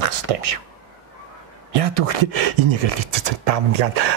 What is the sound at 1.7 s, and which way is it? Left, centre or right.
A woman's voice, right.